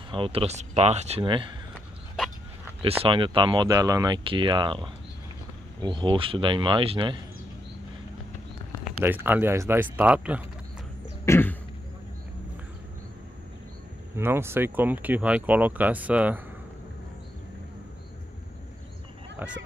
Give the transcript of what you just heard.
Outras partes, né? O pessoal ainda tá modelando aqui o rosto da imagem, né? Aliás, da estátua. Não sei como que vai colocar essa.